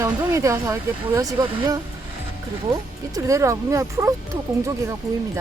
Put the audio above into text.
연동이 되어서 이렇게 보여지거든요. 그리고 밑으로 내려와 보면 프로토 공조기가 보입니다.